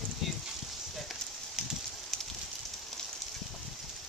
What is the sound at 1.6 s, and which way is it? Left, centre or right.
Fire, centre.